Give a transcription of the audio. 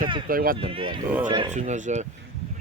Tutaj ładna była. To trzeba przyznać, że.